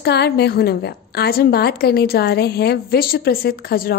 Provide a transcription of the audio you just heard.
नमस्कार, मैं हूं नव्या। आज हम बात करने जा रहे हैं विश्व प्रसिद्ध खजुराहो।